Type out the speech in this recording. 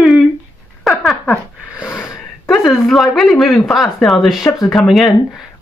This is like really moving fast now. The ships are coming in.